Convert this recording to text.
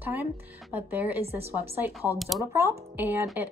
Time, but there is this website called Zonaprop, and it